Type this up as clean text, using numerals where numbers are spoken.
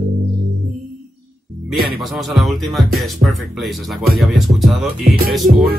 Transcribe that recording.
Bien, y pasamos a la última, que es Perfect Places, la cual ya había escuchado y es un